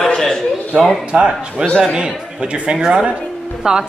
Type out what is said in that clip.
Don't touch. What does that mean? Put your finger on it? Thoughts.